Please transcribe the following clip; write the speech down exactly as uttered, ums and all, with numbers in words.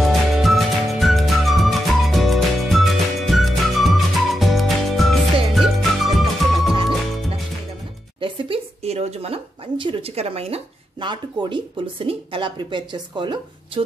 నమస్తే అండి, welcome to my channel Lakshmi Ramana recipes. ఈరోజు మనం మంచి రుచికరమైన నాటుకోడి పులుసుని ఎలా ప్రిపేర్ చేసుకోవాలో చూ.